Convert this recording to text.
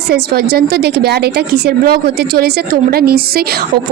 শেষ পর্যন্ত দেখবে। আর এটা কিসের ব্লগ হতে চলেছে তোমরা নিশ্চয়ই।